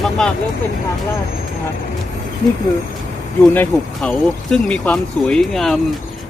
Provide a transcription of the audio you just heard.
มากๆ แล้วเป็นทางลาดนะฮะ นี่คืออยู่ในหุบเขาซึ่งมีความสวยงาม